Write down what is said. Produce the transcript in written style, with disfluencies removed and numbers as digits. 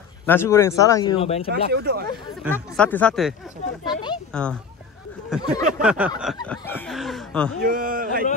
Nasi goreng 사랑해요. Nyobain seblak. Sate sate. 어.